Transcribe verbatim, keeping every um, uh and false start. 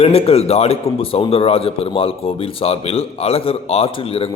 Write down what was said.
திண்டுக்கல் தாடிக்கொம்பு சவுந்தரராஜ பெருமாள் கோவில் சார்பில் அழகர் ஆற்றில் இறங்கும்.